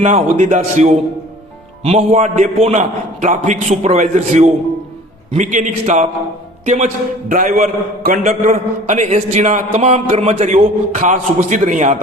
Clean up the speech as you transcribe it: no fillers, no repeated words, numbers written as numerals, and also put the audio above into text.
ના હોદ્દેદારશ્રીઓ, Mahuva ડેપોના traffic સુપરવાઇઝરશ્રીઓ, mechanic staff તેમજ driver, conductor અને એસટીના તમામ કર્મચારીઓ ખાસ ઉપસ્થિત રહ્યા હતા.